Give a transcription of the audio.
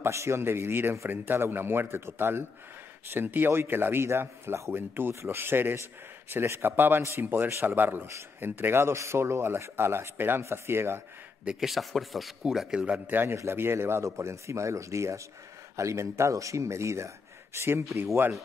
Pasión de vivir enfrentada a una muerte total, sentía hoy que la vida, la juventud, los seres se le escapaban sin poder salvarlos, entregados solo a la esperanza ciega de que esa fuerza oscura que durante años le había elevado por encima de los días, alimentado sin medida, siempre igual.